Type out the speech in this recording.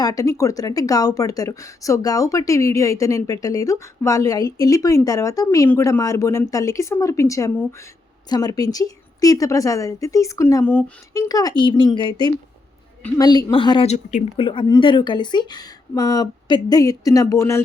ఆటని కొడతారు, అంటే గావు పడతారు. సో గావు పట్టే వీడియో అయితే నేను పెట్టలేదు. వాళ్ళు వెళ్ళిపోయిన తర్వాత మేము కూడా మారుబోనం తల్లికి సమర్పించాము. సమర్పించి తీర్థప్రసాదాలు అయితే తీసుకున్నాము. ఇంకా ఈవినింగ్ అయితే మళ్ళీ మహారాజు కుటుంబీకులు అందరూ కలిసి మా పెద్ద ఎత్తున బోనాలు.